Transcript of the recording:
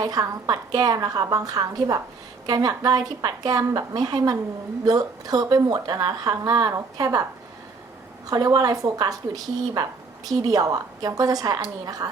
ทั้งปัดแก้มนะคะ บางครั้งที่แบบแกมอยากได้ที่ปัดแก้มแบบไม่ให้มันเลอะเทอะไปหมดอะนะทางหน้าเนาะแค่แบบ เขาเรียกว่าอะไรโฟกัสอยู่ที่แบบที่เดียวอะแกมก็จะใช้อันนี้นะคะ